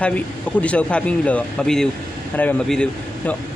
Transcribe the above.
အခု ဒီစာကို ဖတ်ပြီးပြီလား။ မပြီးသေးဘူး။ ခဏပြ မပြီးသေးဘူး။ နော်။